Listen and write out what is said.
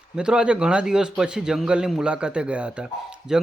મિત્રો, આજે ઘણા દિવસ પછી જંગલની મુલાકાતે ગયા હતા.